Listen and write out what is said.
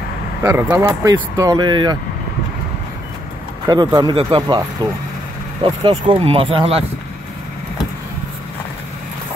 Tarrataan vaan pistooliin ja katsotaan, mitä tapahtuu. Koska kummaa, sehän lähti.